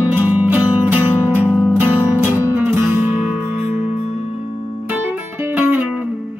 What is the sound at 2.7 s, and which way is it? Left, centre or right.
Music, right.